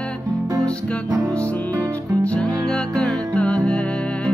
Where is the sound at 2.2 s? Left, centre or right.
Centre.